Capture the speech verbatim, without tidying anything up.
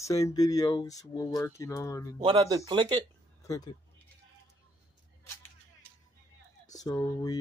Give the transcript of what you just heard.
Same videos we're working on. And What I do? Click it? Click it. So we.